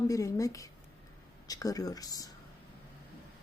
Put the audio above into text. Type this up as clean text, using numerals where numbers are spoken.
Bir ilmek çıkarıyoruz.